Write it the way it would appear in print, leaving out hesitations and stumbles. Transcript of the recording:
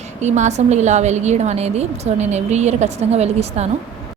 ఈ మాసంలో ఇలా వెలిగియడం అనేది. సో నేను ఎవ్రీ ఇయర్ ఖచ్చితంగా వెలిగిస్తాను.